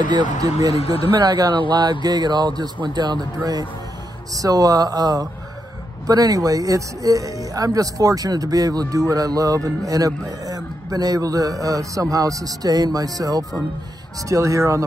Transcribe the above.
Idea if it did me any good. The minute I got on a live gig, it all just went down the drain. So, but anyway, I'm just fortunate to be able to do what I love and have been able to somehow sustain myself. I'm still here on the